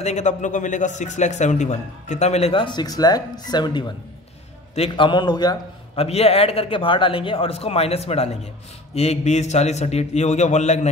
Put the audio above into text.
देंगे तो अपनों को मिलेगा 6,71,000। कितना मिलेगा? 6,71,000। तो एक अमाउंट हो गया। अब ये ऐड करके बाहर डालेंगे और इसको माइनस में डालेंगे, 1 20 40 38, ये हो गया 1,90,000।